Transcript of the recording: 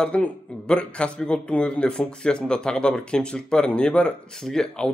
Бір Каспи Голдтың өзінде функциясында тағы да бір кемшілік бар. Не бар? Сізге.